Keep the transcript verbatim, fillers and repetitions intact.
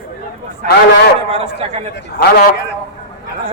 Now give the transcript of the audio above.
Hello, hello.